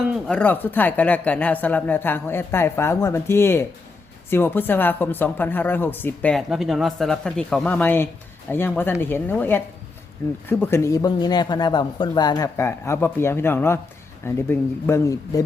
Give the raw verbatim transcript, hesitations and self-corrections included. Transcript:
รอบสุดท้ายกันแล้วกันนะครับสำหรับแนวทางของแอดใต้ฟ้างวดวันที่ สิบหก พฤษภาคม สองพันห้าร้อยหกสิบแปดเนาะพี่น้องเนาะสำหรับท่านที่เข้ามาใหม่อ่ะยังบ่ทันได้เห็นโอ้แอด คือบ่ขึ้นอีเบิ่งนี้แน่พะนาบางคนว่านะครับก็เอาบ่เปลี่ยนพี่น้องเนาะอ่าได้เบิ่งเบิ่งได้